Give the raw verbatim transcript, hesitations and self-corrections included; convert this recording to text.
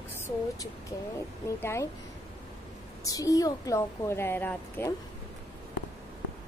सो चुके हैं, इतनी टाइम थ्री ओ क्लॉक हो रहा है रात के।